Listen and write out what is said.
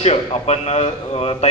आपण.